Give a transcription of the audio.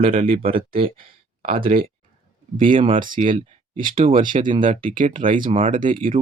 7ರಲ್ಲಿ ಬರುತ್ತೆ. ಆದರೆ BMRCL ಇಷ್ಟು ವರ್ಷದಿಂದ ಟಿಕೆಟ್ ರೈಸ್ ಮಾಡದೇ.